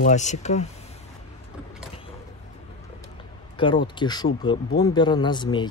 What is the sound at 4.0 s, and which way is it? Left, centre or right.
Speech, centre.